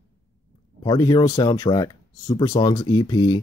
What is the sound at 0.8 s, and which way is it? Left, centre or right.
Speech, centre.